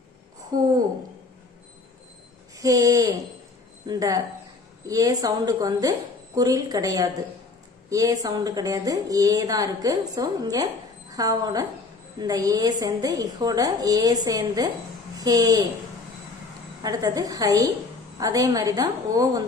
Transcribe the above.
Who, ஹே. இந்த ஏ சவுண்டுக்கு வந்து குறில் கிடையாது, ஏ சவுண்டு கிடையாது, ஏ தான் இருக்கு. ஸோ இங்கே ஹாவோட இந்த ஏ சேர்ந்து இஹோட ஏ சேர்ந்து ஹே. அடுத்தது ஹை. அதே மாதிரி தான் ஓ வந்து.